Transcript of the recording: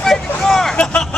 Favorite car.